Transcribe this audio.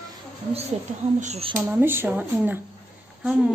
Ҳамин свето ҳамаш рӯшан намешава. Ина.